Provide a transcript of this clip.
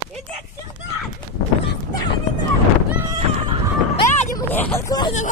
Иди сюда! Блядь, мне откуда?